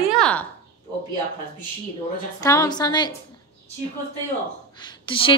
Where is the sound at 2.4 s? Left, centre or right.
Centre.